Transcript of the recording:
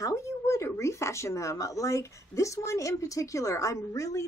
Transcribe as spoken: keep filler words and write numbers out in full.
How you would refashion them. Like this one in particular, I'm really